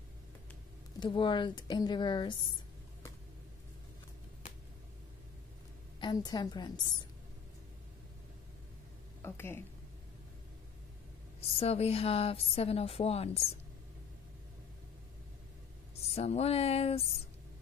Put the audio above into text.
The World in reverse, and Temperance. Okay, so we have Seven of Wands. Someone is